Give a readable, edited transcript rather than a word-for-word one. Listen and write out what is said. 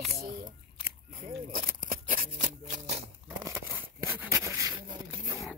See.